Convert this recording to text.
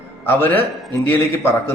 അവര് ഇന്ത്യയിലേക്ക് പറക്കുന്നു.